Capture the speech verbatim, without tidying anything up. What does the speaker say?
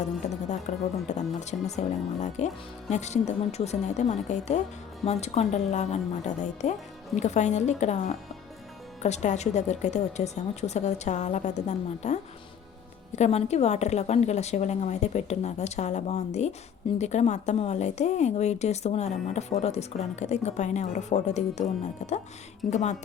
అది ఉంటుంది కదా, అక్కడ కూడా ఉంటుంది అనమాట చిన్న శివలింగం. అలాగే నెక్స్ట్ ఇంతకుముందు చూసింది అయితే మనకైతే మంచు కొండలలాగా అనమాట అదైతే. ఇంకా ఫైనల్లీ ఇక్కడ ఇక్కడ స్టాచ్యూ దగ్గరికి అయితే వచ్చేసాము. చూసా కదా, చాలా పెద్దదన్నమాట. ఇక్కడ మనకి వాటర్లో కూడా ఇక్కడ శివలింగం అయితే పెట్టున్నారు కదా, చాలా బాగుంది. ఇంక ఇక్కడ మా అత్తమ్మ వాళ్ళు అయితే వెయిట్ చేస్తూ ఉన్నారన్నమాట ఫోటో తీసుకోవడానికి అయితే. ఇంకా పైన ఎవరో ఫోటో దిగుతూ ఉన్నారు కదా. ఇంకా మా.